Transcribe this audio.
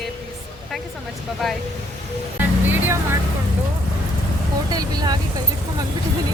Please. Thank you so much, bye. ನಾನು video ಮಾಡಿಕೊಂಡು hotel bill ಹಾಗೆ ಕೈಲಿಟ್ಕೊಂಡು ಬಂದ್ಬಿಟ್ಟಿದ್ದೀನಿ.